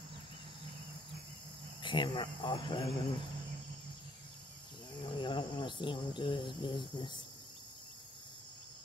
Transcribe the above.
Camera off of him. I know y'all don't want to see him do his business.